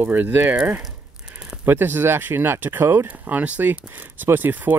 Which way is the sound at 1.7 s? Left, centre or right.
Right.